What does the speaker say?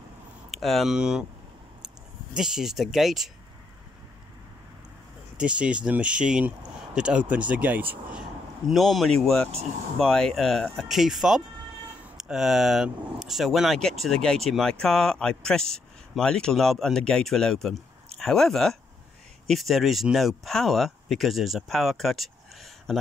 This is the gate. This is the machine that opens the gate. Normally worked by a key fob. So when I get to the gate in my car, I press my little knob and the gate will open. However, if there is no power, because there's a power cut, and